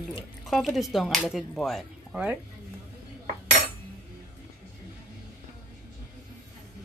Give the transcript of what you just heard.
Cover this down and let it boil. Alright.